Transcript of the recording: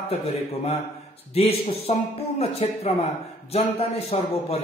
गरेकोमा देशको सम्पूर्ण क्षेत्रमा जनता नै सर्वोपरि।